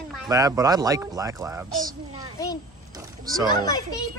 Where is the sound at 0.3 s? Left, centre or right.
Centre.